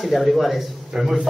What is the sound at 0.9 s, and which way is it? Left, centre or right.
Speech, centre.